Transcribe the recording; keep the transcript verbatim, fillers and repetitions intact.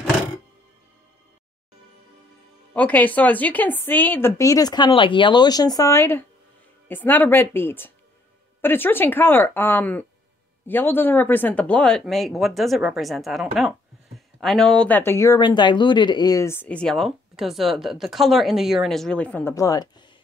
Okay, so as you can see, the beet is kind of like yellowish inside. It's not a red beet, but it's rich in color. Um, yellow doesn't represent the blood. May, what does it represent? I don't know. I know that the urine diluted is, is yellow because the, the, the color in the urine is really from the blood.